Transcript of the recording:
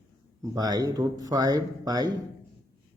By root 5 by.